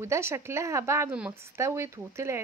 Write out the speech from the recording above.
وده شكلها بعد ما استوت وطلعت.